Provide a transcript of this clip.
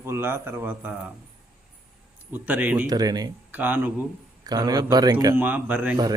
పుల్ల, తర్వాత ఉత్తరేణి, కానుగు, కానుగ, బర్రెంక. తుమ్మ, బర్రెంక.